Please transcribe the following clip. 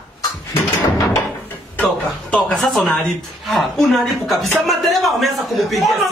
Toka, toka sasa unaharibu. Unaharibu kabisa. Madereva wameanza kumpigia.